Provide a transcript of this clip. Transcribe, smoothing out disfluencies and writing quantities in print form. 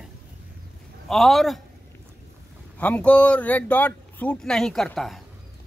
और हमको red dot suit नहीं करता है।